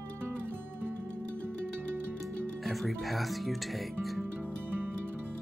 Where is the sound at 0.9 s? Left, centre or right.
Left.